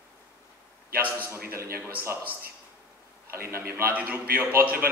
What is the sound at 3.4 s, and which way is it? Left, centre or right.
A man's voice, right.